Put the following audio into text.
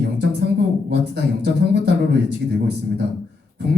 0.39 와트당 0.39달러로 예측이 되고 있습니다. 북미